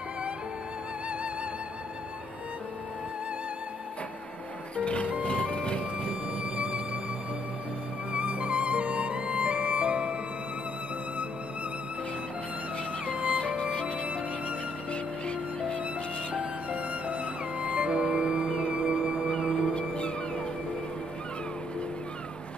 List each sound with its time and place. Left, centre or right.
4.7 s music: left
8.1 s music: right
13.0 s music: left
16.7 s music: right
19.2 s music: left